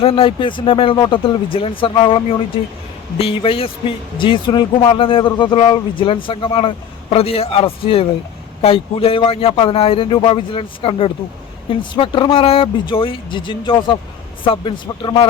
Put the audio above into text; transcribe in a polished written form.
IPSന്റെ മേൽനോട്ടത്തിൽ vigilance Ernakulam unit DYSP G സുനിൽകുമാറിന്റെ നേതൃത്വത്തിലുള്ള vigilance സംഘമാണ് പ്രതിയെ അറസ്റ്റ് ചെയ്തത്. കൈക്കൂലിയായി വാങ്ങിയ 10,000 രൂപ വിജിലൻസ് കണ്ടെടുത്തു. ഇൻസ്പെക്ടർമാരായ ബിജോയ്, ജിജിൻ ജോസഫ്, സബ് ഇൻസ്പെക്ടർമാരായ